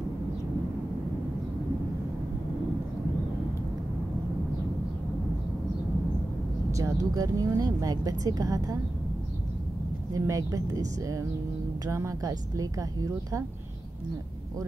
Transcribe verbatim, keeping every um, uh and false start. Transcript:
जादूगरनियों ने मैकबेथ से कहा था। मैकबेथ इस ड्रामा का, इस प्ले का हीरो था और।